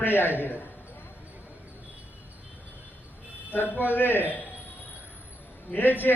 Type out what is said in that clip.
ஆகிறது. தற்போது மேற்கே.